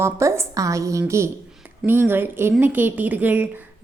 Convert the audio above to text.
வாபஸ் ஆயேங்கே. நீங்கள் என்ன கேட்டீர்கள்?